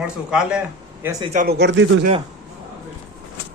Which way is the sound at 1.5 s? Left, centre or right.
Right.